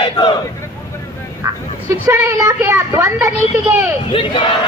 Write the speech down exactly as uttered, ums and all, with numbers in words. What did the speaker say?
ಶಿಕ್ಷಣ ಇಲಾಖೆಯ ದ್ವಂದ್ವ ನೀತಿಗೆ.